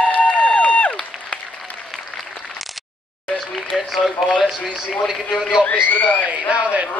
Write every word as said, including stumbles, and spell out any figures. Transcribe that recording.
Best weekend so far. Let's see what he can do in the office today. Now then.